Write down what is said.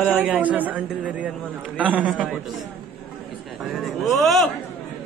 Gangsters until the real one.